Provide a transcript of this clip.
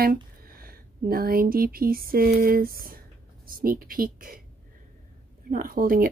90 pieces. Sneak peek. They're not holding it.